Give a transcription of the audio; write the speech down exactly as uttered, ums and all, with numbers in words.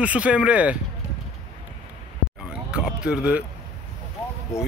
Yusuf Emre. Yani kaptırdı.